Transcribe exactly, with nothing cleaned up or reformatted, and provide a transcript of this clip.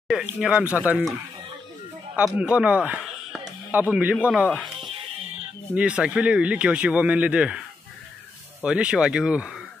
Nigam satam apum kono apum milim kono ni sakpili ili kyoshi women leader oni shiwa ki hu.